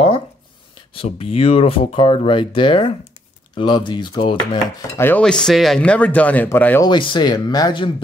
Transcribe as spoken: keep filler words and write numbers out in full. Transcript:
So beautiful card right there. Love these golds, man. I always say, I never done it, but I always say, imagine